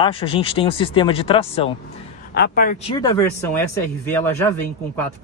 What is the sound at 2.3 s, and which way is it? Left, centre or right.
Speech, left.